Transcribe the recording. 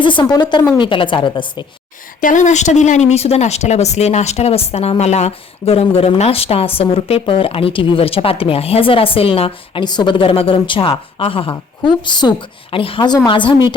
जर संपवलं तर मग मी त्याला चारत असते. त्याला नाश्ता दिला आणि मी सुद्धा नाश्त्याला बसले. नाश्त्याला बसताना मला गरम गरम नाश्ता, समोर पेपर आणि टीव्हीवरच्या बातम्या ह्या जर असेल ना आणि सोबत गरमागरम चहा, आहा हा, खूप सुख. आणि हा जो माझा मी.